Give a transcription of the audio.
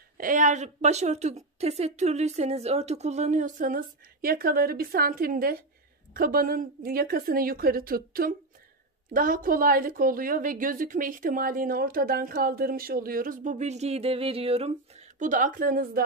Eğer başörtü tesettürlüyseniz, örtü kullanıyorsanız yakaları bir santimde kabanın yakasını yukarı tuttum. Daha kolaylık oluyor ve gözükme ihtimalini ortadan kaldırmış oluyoruz. Bu bilgiyi de veriyorum. Bu da aklınızda.